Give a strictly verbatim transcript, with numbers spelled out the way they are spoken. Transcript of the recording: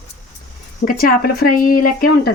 ఇంకా చేపల ఫ్రై లెక్కే ఉంటుంది.